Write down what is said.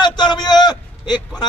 તરવીએ એક કોના.